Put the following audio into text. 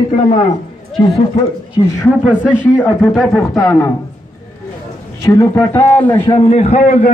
کړمه چې شو په څه شي اپوټه پښتانه، چې لوپټه له شملې ښه.